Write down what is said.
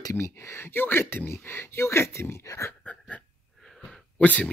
To me. You got to me. You got to me. What's in me?